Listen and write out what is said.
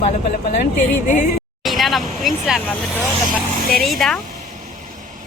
பல பல பலன்னு தெரியுது. நம்ம குயின்ஸ்லாண்ட் வந்துட்டோம். தெரியுதா?